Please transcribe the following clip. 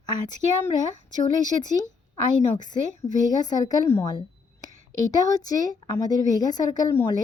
আজকে আমরা চলে এসেছি আইনক্সে ভেগা সার্কেল মল। এটা হচ্ছে আমাদের ভেগা সার্কেল মলের।